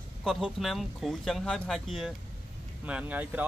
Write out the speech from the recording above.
គាត់ហូបថ្នាំគ្រូចឹងហើយប្រហែលជាមួយថ្ងៃក្រោយ។